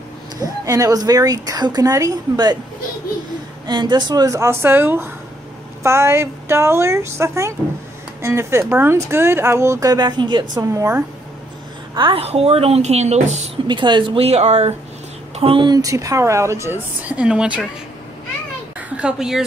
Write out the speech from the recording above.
And it was very coconutty, and this was also $5, I think. And if it burns good, I will go back and get some more. I hoard on candles because we are prone to power outages in the winter. A couple years